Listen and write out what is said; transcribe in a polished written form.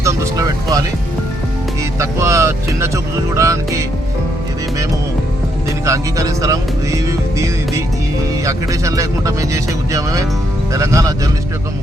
దృష్టిలో పెట్టుకోవాలి. ఈ తక్కువ చిన్న చూపు చూడడానికి ఇది మేము దీనికి అంగీకరిస్తున్నాము. ఈ అక్రిడేషన్ లేకుండా మేము చేసే ఉద్యమమే తెలంగాణ జర్నలిస్ట్ యొక్క.